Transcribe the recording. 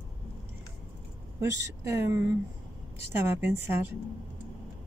Hoje estava a pensar.